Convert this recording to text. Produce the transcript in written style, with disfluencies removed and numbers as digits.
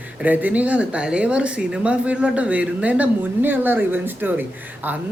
Rajinikanth Thalaivar cinema ഫീൽഡിലോട്ട് വരുന്നതിന്റെ മുന്നേ ഉള്ള റിവെഞ്ച് സ്റ്റോറി. അന്ന്.